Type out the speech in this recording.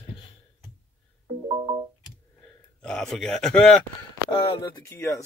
I forgot. I left the key out.